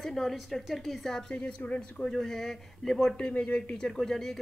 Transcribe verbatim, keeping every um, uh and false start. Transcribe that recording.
से knowledge structure के हिसाब से जो स्टूडेंट्स को जो है लेबोरेटरी में जो एक टीचर को जानिए।